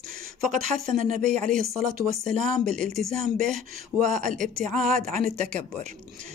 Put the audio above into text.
فقد حثنا النبي عليه الصلاة والسلام بالالتزام به والابتعاد عن التكبر.